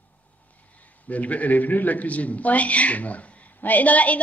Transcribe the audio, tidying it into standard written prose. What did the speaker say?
Mais elle est venue de la cuisine. Ouais. La main. Ouais, et dans